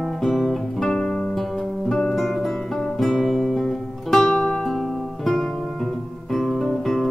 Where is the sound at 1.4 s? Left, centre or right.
Centre.